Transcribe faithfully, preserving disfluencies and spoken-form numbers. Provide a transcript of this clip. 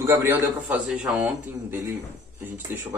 O Gabriel deu pra fazer já ontem, dele a gente deixou.